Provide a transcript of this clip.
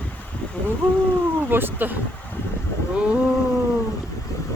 오, 멋있다. 오.